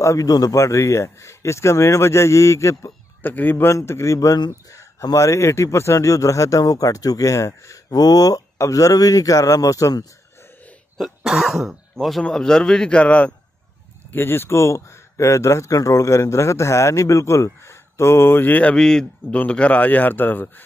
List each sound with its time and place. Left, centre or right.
0.0 s a man's voice: left
0.3 s speech: left
3.2 s a man's voice: left
7.9 s speech: left
8.5 s a man's voice: left
11.0 s speech: centre
12.2 s speech: centre
14.1 s speech: left
18.8 s speech: centre; by 20.6 s left